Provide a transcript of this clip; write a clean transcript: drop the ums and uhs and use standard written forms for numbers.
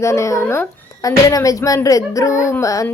ಅವನು. ಅಂದರೆ ನಮ್ಮ ಯಜಮಾನ್ರು ಎದ್ರು.